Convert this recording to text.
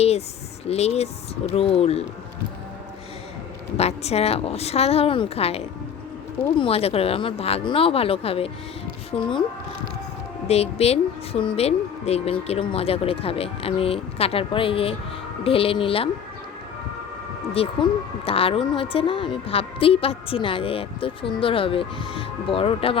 Less role. বাচ্চারা অসাধারণ খায়, খুব মজা করে। আমার ভাগ্নাও ভালো খাবে। শুনুন, দেখবেন, শুনবেন, দেখবেন কীরকম মজা করে খাবে। আমি কাটার পরে এই যে ঢেলে নিলাম। দেখুন দারুণ হয়েছে না? আমি ভাবতেই পারছি না যে এত সুন্দর হবে। বড়টা।